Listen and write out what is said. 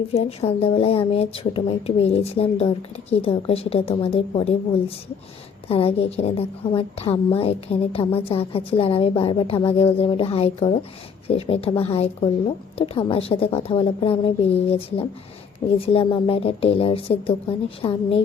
Friend, সন্ধ্যাবেলায় আমি আর ছোটো মা একটু বেরিয়েছিলাম দরকার, কী দরকার সেটা তোমাদের পরে বলছি। তার আগে এখানে দেখো আমার ঠাম্মা, এখানে ঠাম্মা চা খাচ্ছিল আর আমি বারবার ঠাম্মাকে বলছিলাম একটু হাই করো, শেষমেশ ঠাম্মা হাই করলো। তো ঠাম্মার সাথে কথা বলার পর আমরা বেরিয়ে গেছিলাম আমরা একটা টেলার্সের দোকানে, সামনেই।